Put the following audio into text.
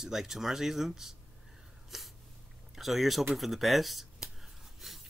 like two more seasons. So here's hoping for the best.